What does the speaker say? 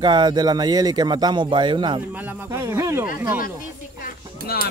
De la Nayeli que matamos, va, una. No.